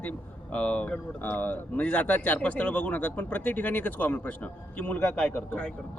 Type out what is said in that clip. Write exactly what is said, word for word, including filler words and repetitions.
ते अ, अ, म्हणजे जातात, चार पाच स्थळं बघून येतात, पण प्रत्येक ठिकाणी एकच कॉमन प्रश्न की मुलगा काय करतो? काय करतो?